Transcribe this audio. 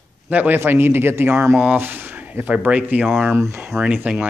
That way if I need to get the arm off, if I break the arm or anything like